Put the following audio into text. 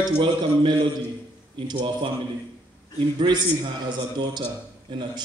To welcome Melody into our family, embracing her as a daughter and a